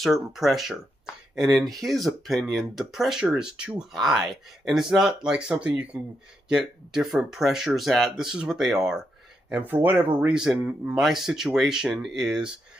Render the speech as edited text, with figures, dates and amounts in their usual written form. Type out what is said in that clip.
Certain pressure. And in his opinion, the pressure is too high. And it's not like something you can get different pressures at. This is what they are. And for whatever reason, my situation is